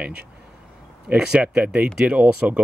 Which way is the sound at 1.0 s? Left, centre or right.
Centre.